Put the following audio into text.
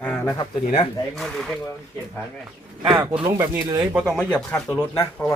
นะครับตัวนี้นะ ได้เมื่อดีเพ่งว่ามันเปลี่ยนผ่านไหม กดลงแบบนี้เลยบ่ต้องมาเหยียบคลัตช์ตัวรถนะเพราะว่า